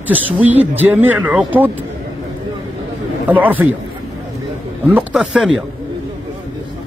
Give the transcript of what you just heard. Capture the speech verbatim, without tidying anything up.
تسوية جميع العقود العرفية. النقطة الثانية.